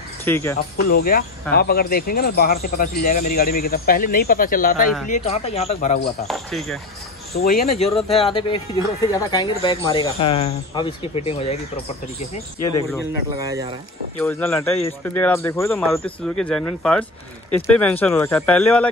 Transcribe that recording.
ठीक है। अब फुल हो गया। हाँ। आप अगर देखेंगे ना बाहर से पता चल जाएगा मेरी गाड़ी में कितना, पहले नहीं पता चल रहा था, इसलिए कहाँ तक यहाँ तक भरा हुआ था। ठीक है। तो वही है ना, जरूरत है आधे पेट की, जरूरत से ज्यादा खाएंगे तो बैक मारेगा। हाँ। अब इसकी फिटिंग हो जाएगी प्रॉपर तरीके से। ये देख लो, ओरिजिनल नट लगाया जा रहा है। ये ओरिजिनल नट है। इस पे भी अगर आप देखोगे तो मारुति Suzuki genuine parts इस पे मेंशन हो रखा है। पहले वाला।